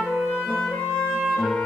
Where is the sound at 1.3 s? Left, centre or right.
Centre.